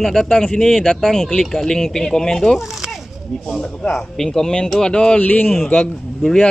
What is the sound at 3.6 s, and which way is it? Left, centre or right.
Speech, centre.